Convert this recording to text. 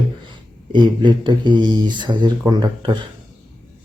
এই ব্লেডটাকে এই সাইজের কন্ডাক্টর।